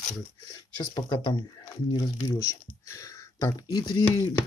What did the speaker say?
Сказать. Сейчас пока там не разберешь. Так, и три.